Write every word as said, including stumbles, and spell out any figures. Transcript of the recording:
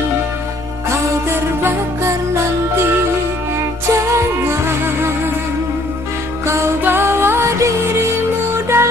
kau terbakar nanti. Jangan kau bawa dirimu.